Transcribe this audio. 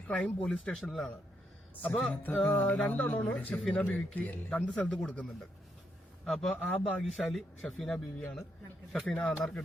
Crime police സ്റ്റേഷനിലാണ്. അപ്പൊ രണ്ടെണ്ണമാണ് ഷഫീന ബീവിക്ക് രണ്ട് സ്ഥലത്ത് കൊടുക്കുന്നുണ്ട്. അപ്പൊ ആ ഭാഗ്യശാലി ഷഫീന ബീവിയാണ്. ഷഫീന.